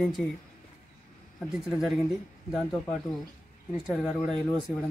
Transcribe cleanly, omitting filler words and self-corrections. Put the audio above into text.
అందించడం జరిగింది. దాంతోపాటు మినిస్టర్ గారు కూడా ఎల్ఓసి ఇవ్వడం.